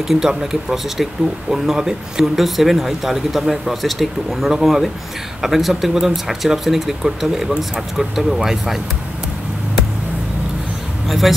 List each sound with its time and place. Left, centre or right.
0.2 s speech: centre
11.1 s a man's voice: centre